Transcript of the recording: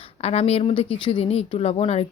আর আমি এর মধ্যে কিছু দিনই একটু লবণ আর।